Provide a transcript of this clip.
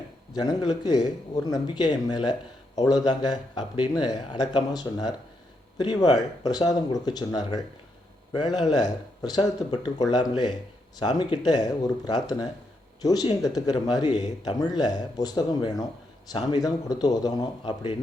ஜனங்களுக்கு ஒரு நம்பிக்கை என் மேலே, அவ்வளோதாங்க அப்படின்னு அடக்கமாக சொன்னார். பெரியவாள் பிரசாதம் கொடுக்க சொன்னார்கள். வேளாளர் பிரசாதத்தை பெற்றுக்கொள்ளாமலே சாமிக்கிட்ட ஒரு பிரார்த்தனை, ஜோசியம் கற்றுக்கிற மாதிரி தமிழில் புஸ்தகம் வேணும், சாமி தான் கொடுத்து உதவணும் அப்படின்னு.